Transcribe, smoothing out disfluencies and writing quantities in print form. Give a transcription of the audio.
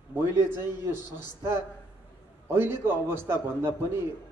मैले चाहिँ यो संस्था अहिलेको अवस्थाभन्दा पनि।